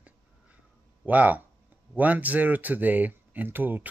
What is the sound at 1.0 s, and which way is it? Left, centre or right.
Speech, centre.